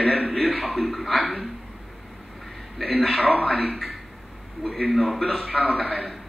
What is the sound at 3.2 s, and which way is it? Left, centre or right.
Speech, left.